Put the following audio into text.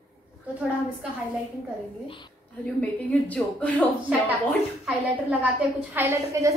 तो थोड़ा हम इसका हाईलाइटिंग करेंगे। Are you making a joker of Shut up. Highlighter लगाते हैं, कुछ हाईलाइटर के जैसा।